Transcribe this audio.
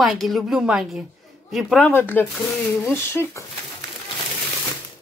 Маги, люблю маги. Приправа для крылышек.